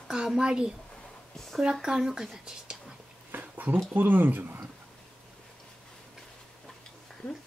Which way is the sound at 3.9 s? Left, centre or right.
Right.